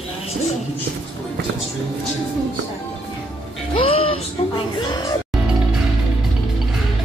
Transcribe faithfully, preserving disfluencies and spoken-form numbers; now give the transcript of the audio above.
Oh my God!